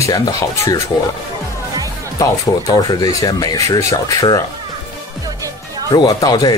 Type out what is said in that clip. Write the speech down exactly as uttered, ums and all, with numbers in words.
闲的好去处了，到处都是这些美食小吃啊。如果到这。